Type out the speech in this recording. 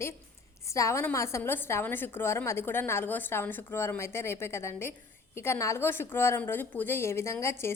శ్రావణ మాసంలో శ్రావణ శుక్రవారం, అది కూడా నాలుగో శ్రావణ శుక్రవారం అయితే రేపే కదండి. ఇక నాలుగో శుక్రవారం రోజు పూజ ఏ విధంగా